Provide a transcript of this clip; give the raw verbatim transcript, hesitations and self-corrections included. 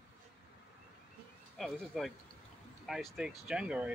Oh, this is like high stakes Jenga right